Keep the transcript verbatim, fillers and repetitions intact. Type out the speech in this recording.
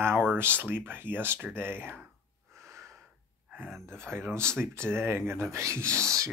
Hour's sleep yesterday. And if I don't sleep today, I'm gonna be